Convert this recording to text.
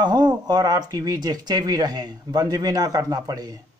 हो और आप टीवी देखते भी रहें, बंद भी ना करना पड़े।